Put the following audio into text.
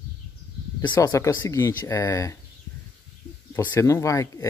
Pessoal, só que é o seguinte, você não vai